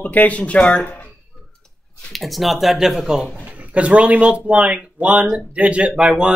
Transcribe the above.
Multiplication chart, it's not that difficult because we're only multiplying one digit by one.